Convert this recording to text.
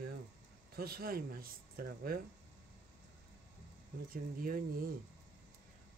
고소하니 맛있더라고요. 지금 미연이.